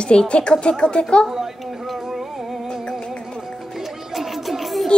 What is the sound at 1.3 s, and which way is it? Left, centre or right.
Music, centre.